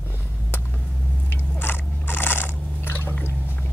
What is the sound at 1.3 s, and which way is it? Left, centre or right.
Biting, left.